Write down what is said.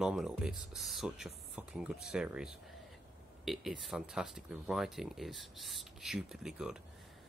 It's such a fucking good series. It is fantastic. The writing is stupidly good.